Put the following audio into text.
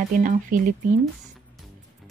Natin ang Philippines.